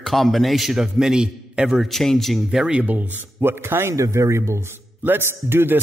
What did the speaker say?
Combination of many ever-changing variables. What kind of variables? Let's do this.